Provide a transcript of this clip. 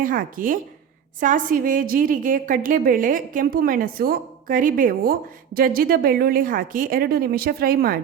ಹಾಕಿ. ಸಾಸಿವೆ, ಜೀರಿಗೆ, ಕಡಲೆಬೇಳೆ, ಕೆಂಪು ಮೆಣಸು, ಕರಿಬೇವು, ಜಜ್ಜಿದ ಬೆಳ್ಳುಳ್ಳಿ ಹಾಕಿ 2 ನಿಮಿಷ ಫ್ರೈ ಮಾಡಿ.